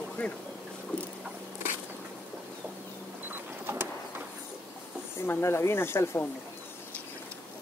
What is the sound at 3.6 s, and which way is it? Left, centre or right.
Bird, right.